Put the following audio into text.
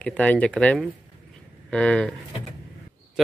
Kita injek rem. Nah.